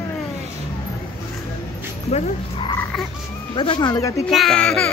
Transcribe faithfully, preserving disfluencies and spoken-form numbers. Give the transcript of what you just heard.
बता बता कहाँ लगा टीका?